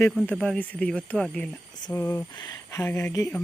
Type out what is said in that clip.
ಬೇಕು ಅಂತ ಭಾವಿಸಿದೆ, ಇವತ್ತೂ ಆಗಲಿಲ್ಲ. ಸೊ ಹಾಗಾಗಿ.